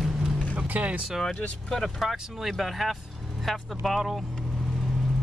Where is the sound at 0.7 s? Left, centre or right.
Right.